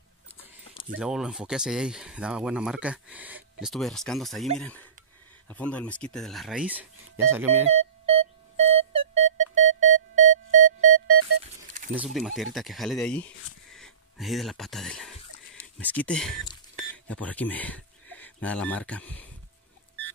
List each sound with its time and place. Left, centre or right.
0.9 s speech: centre
7.6 s music: centre
11.4 s a sound: right
11.9 s speech: centre